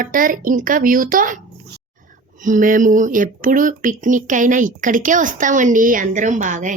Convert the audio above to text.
Water ఇంకా వ్యూతో మేము ఎప్పుడు పిక్నిక్ అయినా ఇక్కడికే వస్తామండి. అందరం బాగా.